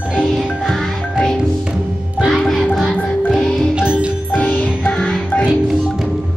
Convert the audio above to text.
Then I'm rich. I have lots of pennies, then I'm rich.